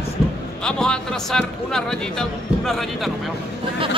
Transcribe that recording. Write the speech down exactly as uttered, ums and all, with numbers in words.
Vamos a trazar una rayita, una rayita no, mejor.